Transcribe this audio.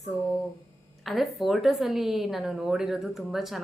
So ಅಂದರೆ ಫೋಟೋಸಲ್ಲಿ ನಾನು ನೋಡಿರೋದು ತುಂಬ.